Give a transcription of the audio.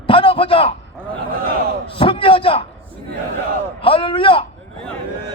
단합하자. 승리하자. 할렐루야.